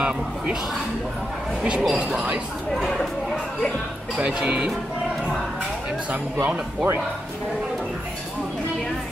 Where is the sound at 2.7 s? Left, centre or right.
Centre.